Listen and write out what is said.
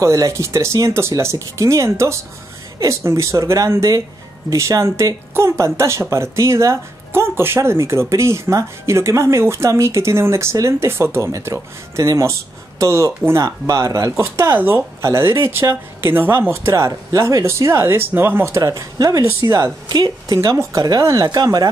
De la X300 y las X500. Es un visor grande, brillante, con pantalla partida, con collar de microprisma y lo que más me gusta a mí, que tiene un excelente fotómetro. Tenemos toda una barra al costado, a la derecha, que nos va a mostrar las velocidades, nos va a mostrar la velocidad que tengamos cargada en la cámara.